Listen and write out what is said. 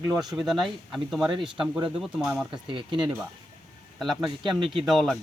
অসুবিধা নাই, আমি তোমার স্টাম্প করে দেবো, তোমার আমার কাছ থেকে কিনে নেবা। তাহলে আপনাকে কেমনি কি দেওয়া লাগবে?